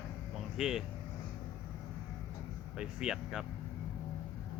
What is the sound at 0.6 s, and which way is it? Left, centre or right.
Speech, centre.